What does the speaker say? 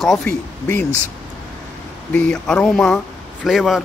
Coffee beans, the aroma, flavor.